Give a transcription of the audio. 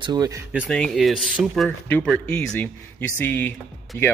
To it. This thing is super duper easy. You see, you got